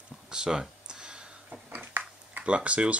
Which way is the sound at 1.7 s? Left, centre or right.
Right.